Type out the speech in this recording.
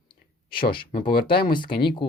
Що ж, ми повертаємось з канікул.